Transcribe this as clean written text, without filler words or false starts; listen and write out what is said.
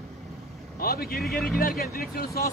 Abi geri geri giderken direksiyonu sağa.